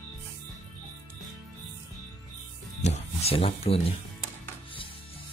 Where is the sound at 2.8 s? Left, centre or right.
Left.